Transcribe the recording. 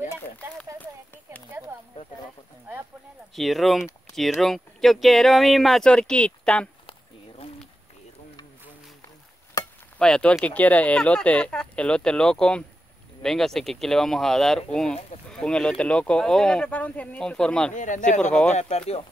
Chirrum, chirrum, yo quiero mi mazorquita. Vaya, todo el que quiera elote, elote loco, véngase que aquí le vamos a dar un elote loco o un formal. Sí, por favor.